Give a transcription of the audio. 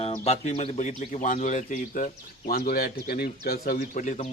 बातमीमध्ये बघितले की वांजोळ्याच्या इथं वांजोळ्या या ठिकाणी कळसा वीज पडली तर.